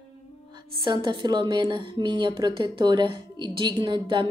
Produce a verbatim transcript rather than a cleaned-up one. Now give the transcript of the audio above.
Santa Filomena, minha protetora e digna da